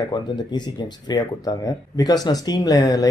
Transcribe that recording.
எனக்கு வந்து இந்த பிசி கேம்ஸ் ஃப்ரீயாக கொடுத்தாங்க. Because நான் ஸ்டீமில்.